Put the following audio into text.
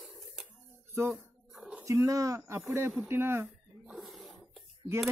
So చిన్న అప్పుడే పుట్టిన గేదె.